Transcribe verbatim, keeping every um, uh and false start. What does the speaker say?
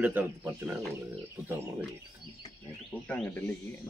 ஈழத்தை பற்றின ஒரு புத்தகமும் வெளியிட்டிருக்காங்க. நேற்று கூப்பிட்டாங்க டெல்லிக்கு.